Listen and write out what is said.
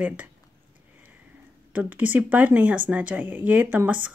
तो किसी पर नहीं हंसना चाहिए, ये।